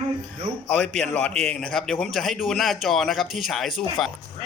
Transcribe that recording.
เอาไปเปลี่ยนหลอดเองนะครับ เดี๋ยวผมจะให้ดูหน้าจอนะครับที่ฉายสู้ไฟ